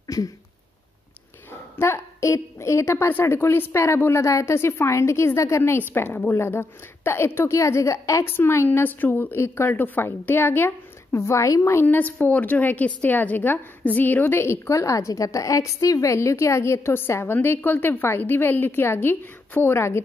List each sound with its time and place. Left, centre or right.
0.0 s a sound: left
1.8 s a woman's voice: left
11.8 s a woman's voice: left